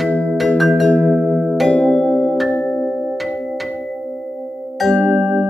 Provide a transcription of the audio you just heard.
(no speech)